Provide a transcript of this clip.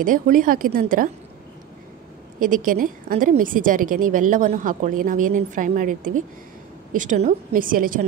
ಇದೆ. ಹುಳಿ ಹಾಕಿದ ನಂತರ ಇದಕ್ಕೇ ಅಂದರೆ ಮಿಕ್ಸಿ ಜಾರಿಗೆ ನೀವೆಲ್ಲವನ್ನು ಹಾಕ್ಕೊಳ್ಳಿ. ನಾವು ಏನೇನು ಫ್ರೈ ಮಾಡಿರ್ತೀವಿ ಇಷ್ಟನ್ನು ಮಿಕ್ಸಿಯಲ್ಲಿ ಚೆನ್ನಾಗಿ.